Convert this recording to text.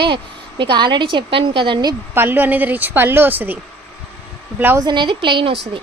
మీకు ఆల్రెడీ చెప్పాను కదండి, పళ్ళు అనేది రిచ్ పళ్ళు వస్తుంది, బ్లౌజ్ అనేది ప్లెయిన్ వస్తుంది.